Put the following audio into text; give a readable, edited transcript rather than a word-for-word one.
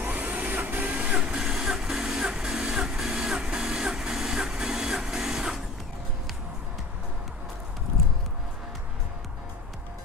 (no speech)